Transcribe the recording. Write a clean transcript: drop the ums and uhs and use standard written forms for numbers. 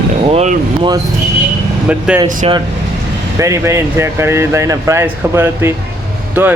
Almost બધા shirt પહેરી પહેરીને ચેક કરી લીધા, એના પ્રાઇસ ખબર હતી તોય.